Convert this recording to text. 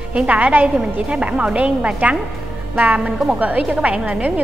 Hiện tại ở đây thì mình chỉ thấy bảng màu đen và trắng. Và mình có một gợi ý cho các bạn là nếu như